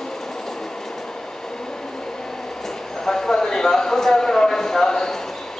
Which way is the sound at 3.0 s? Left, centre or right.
Centre.